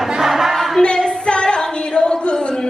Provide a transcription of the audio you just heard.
내 사랑이로구나.